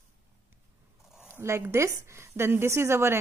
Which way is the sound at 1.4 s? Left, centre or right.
Right.